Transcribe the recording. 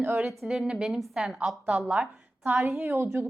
Öğretilerini benimseyen aptallar tarihi yolculuk.